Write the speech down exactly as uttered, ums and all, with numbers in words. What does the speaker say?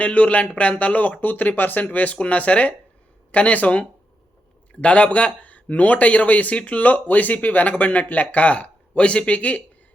నెల్లూరు లాంటి ప్రాంతాల్లో ఒక two three percent వేసుకున్నా సరే కనీసం దాదాపుగా నూట ఇరవై సీట్లలో వైసీపీ వెనకబడినట్టు లెక్క. వైసీపీకి.